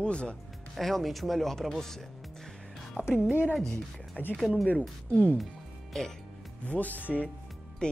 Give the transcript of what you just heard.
Usa é realmente o melhor para você. A primeira dica, a dica número 1 é: você tem